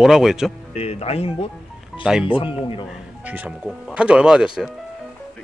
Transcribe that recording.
뭐라고 했죠? 네, 나인봇? 나인봇? G30이라고 합니다. G30. 산지 얼마나 됐어요?